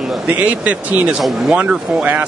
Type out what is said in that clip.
The A15 is a wonderful asset.